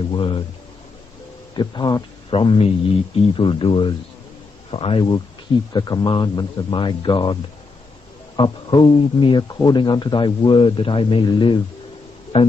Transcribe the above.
Word. Depart from me, ye evildoers, for I will keep the commandments of my God. Uphold me according unto thy word, that I may live, and